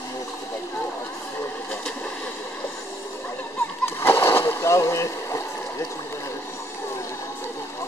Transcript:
Cały.